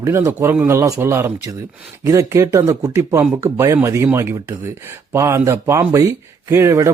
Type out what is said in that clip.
அப்படின்னு அந்த குரங்குங்கள்லாம் சொல்ல ஆரம்பிச்சது. இதை கேட்டு அந்த குட்டி பாம்புக்கு பயம் அதிகமாகிவிட்டது. அந்த பாம்பை கீழே விட.